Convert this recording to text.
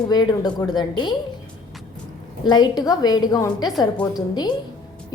వేడి ఉండకూడదండి, లైట్గా వేడిగా ఉంటే సరిపోతుంది.